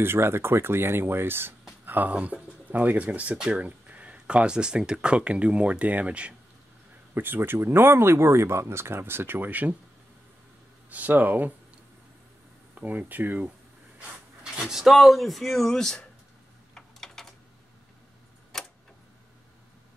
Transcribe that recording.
Rather quickly anyways. I don't think it's going to sit there and cause this thing to cook and do more damage, which is what you would normally worry about in this kind of a situation. So, going to install a new fuse.